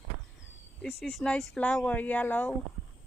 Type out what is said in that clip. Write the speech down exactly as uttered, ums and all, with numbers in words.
This is nice flower, yellow.